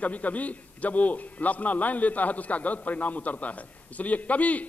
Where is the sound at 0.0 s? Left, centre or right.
Left.